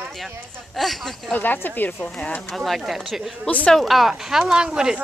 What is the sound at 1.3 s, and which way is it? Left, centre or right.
Speech, left.